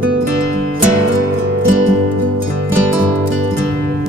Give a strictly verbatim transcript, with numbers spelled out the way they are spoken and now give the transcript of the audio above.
(no speech)